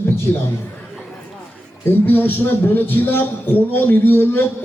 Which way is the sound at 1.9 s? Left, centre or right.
Left.